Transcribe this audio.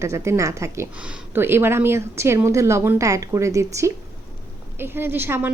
যাতে না থাকে। তো এবার আমি হচ্ছে এর মধ্যে লবণটা অ্যাড করে দিচ্ছি। এখানে যে সামান্য